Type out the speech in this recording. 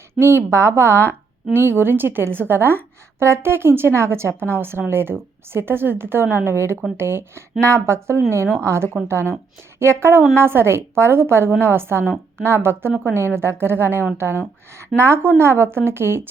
నీ బాబా నీ గురించి తెలుసు కదా, ప్రత్యేకించి నాకు చెప్పనవసరం లేదు. చిత్తశుద్ధితో నన్ను వేడుకుంటే నా భక్తులు నేను ఆదుకుంటాను. ఎక్కడ ఉన్నా సరే పరుగు పరుగున వస్తాను. నా భక్తునికి నేను దగ్గరగానే ఉంటాను. నాకు నా భక్తునికి.